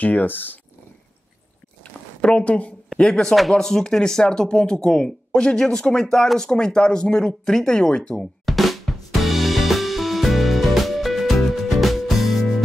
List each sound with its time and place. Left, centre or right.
0.0 s speech: left
1.8 s a sound: left
3.0 s speech: centre
8.5 s drum kit: centre